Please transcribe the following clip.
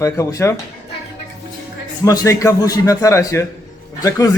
Twoja kawusia? Tak, jedna kawucinka. Smacznej kawusi na tarasie. W jacuzzi.